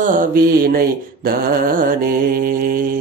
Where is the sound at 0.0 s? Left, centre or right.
Right.